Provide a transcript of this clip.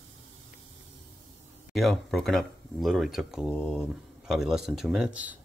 Yeah, broken up. Literally took a little, probably less than 2 minutes.